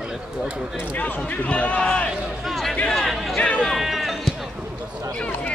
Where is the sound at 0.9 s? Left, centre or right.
Left.